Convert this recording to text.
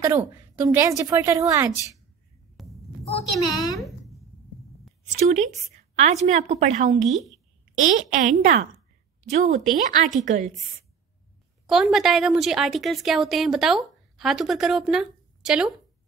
करो, तुम dress defaulter हो आज। Okay ma'am. Students, आज मैं आपको पढ़ाऊंगी ए एंड दा, जो होते हैं आर्टिकल्स। कौन बताएगा मुझे आर्टिकल्स क्या होते हैं? बताओ, हाथ ऊपर करो अपना। चलो।